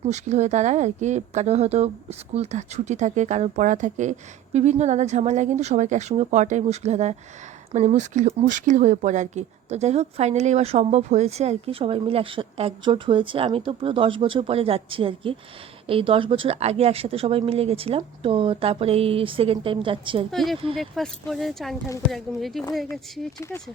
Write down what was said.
মুশকিল হয়ে দাঁড়ায় আর কি। কারোর হয়তো স্কুল ছুটি থাকে, কারোর পড়া থাকে, বিভিন্ন নানা ঝামেলায় কিন্তু সবাইকে একসঙ্গে করাটাই মুশকিল হয়ে দাঁড়ায়, মানে মুশকিল মুশকিল হয়ে পড়ে আর কি। তো যাই হোক, ফাইনালি এবার সম্ভব হয়েছে আর কি, সবাই মিলে একজোট হয়েছে। আমি তো পুরো 10 বছর পরে যাচ্ছি আর কি। এই 10 বছর আগে একসাথে সবাই মিলে গেছিলাম, তো তারপরে এই সেকেন্ড টাইম যাচ্ছি আর কি। তো ব্রেকফাস্ট করে চান টান করে একদম রেডি হয়ে গেছি, ঠিক আছে।